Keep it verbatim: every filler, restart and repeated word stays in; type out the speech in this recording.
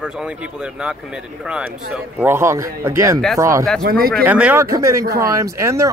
Only people that have not committed crimes. So Wrong. Again, fraud. that's That's When they And they are committing crimes, and they're